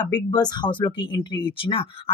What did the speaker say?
Big boss హౌస్లోకి entry ఇచ్చిన.